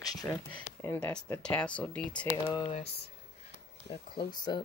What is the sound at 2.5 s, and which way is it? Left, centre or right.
Speech, left.